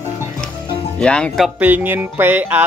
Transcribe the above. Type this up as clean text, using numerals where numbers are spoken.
Yang kepingin PA.